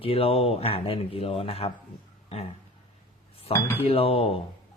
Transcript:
กิโลได้1กิโลนะครับ 2กิโล